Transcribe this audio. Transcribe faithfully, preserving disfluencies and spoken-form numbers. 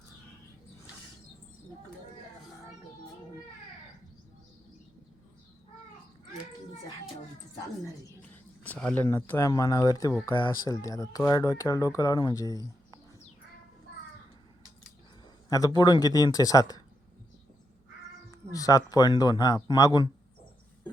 इकडं या मागं मागून एक इंच हटवलं तर चालणार आहे. चालेल ना, तुझ्या मनावरती भो काय असेल ते. आता तुझ्या डोक्याला डोकं लावणं म्हणजे. आता पुढून किती इंच आहे? सात, सात पॉईंट दोन. हां, मागून.